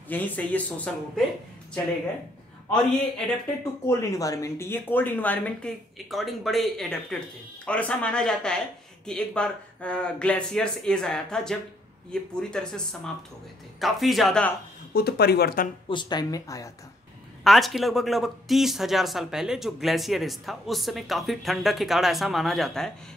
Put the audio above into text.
यहीं से ये सोशल होते चले गए। और ये adapted to cold environment, ये कोल्ड इन्वायरमेंट के अकॉर्डिंग बड़े एडेप्टेड थे। और ऐसा माना जाता है कि एक बार ग्लेशियर्स एज आया था जब ये पूरी तरह से समाप्त हो गए थे, काफ़ी ज़्यादा उत्परिवर्तन उस टाइम में आया था। आज के लगभग लगभग 30,000 साल पहले जो ग्लेशियर एज था उस समय काफ़ी ठंडक के कारण ऐसा माना जाता है।